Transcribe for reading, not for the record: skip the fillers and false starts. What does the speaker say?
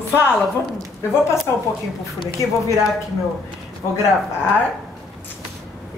Fala, vamos, eu vou passar um pouquinho pro Fulho aqui, vou virar aqui meu... Vou gravar.